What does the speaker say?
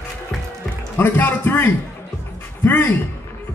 On the count of three. Three.